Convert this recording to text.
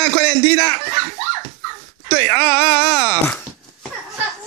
快点踢他！对啊啊啊！